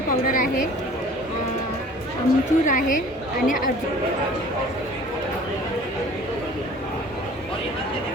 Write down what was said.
Powder आहे, आमचूर आहे आणि.